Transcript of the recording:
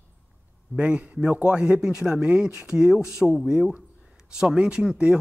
Bem, me ocorre repentinamente que eu sou eu somente em termos.